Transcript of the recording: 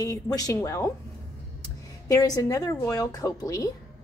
Wishing well. There is another Royal Copley.